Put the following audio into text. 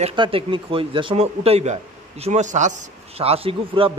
একটা টেকনিক হই, যে সময় উঠাইবা এই সময় শ্বাস ইগু পুরা।